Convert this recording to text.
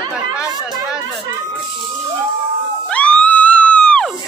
बस बस बस बस।